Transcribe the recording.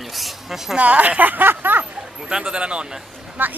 No. Mutanda della nonna. Ma